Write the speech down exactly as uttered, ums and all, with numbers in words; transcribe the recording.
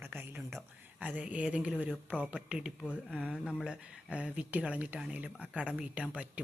കയ്യിലുണ്ടോ? അത് ഏതെങ്കിലും ഒരു പ്രോപ്പർട്ടി ഡിപ്പോ നമ്മൾ വിറ്റ് കളഞ്ഞിട്ടാണേലും ആ കടം വീട്ടാൻ പറ്റും.